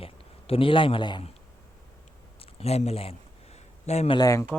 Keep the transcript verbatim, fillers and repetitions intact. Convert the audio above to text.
ตัวนี้ไล่แมลง ไล่แมลง ไล่แมลงก็